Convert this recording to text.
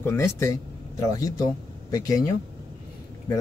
Con este trabajito pequeño, ¿verdad?